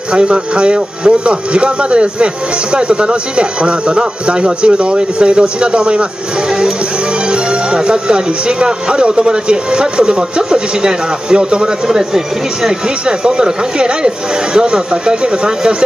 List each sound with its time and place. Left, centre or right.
0.1 s speech: right
7.2 s speech: right